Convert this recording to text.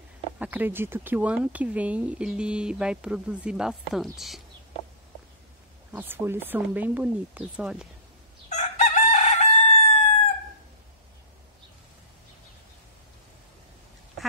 Acredito que o ano que vem ele vai produzir bastante. As folhas são bem bonitas, olha.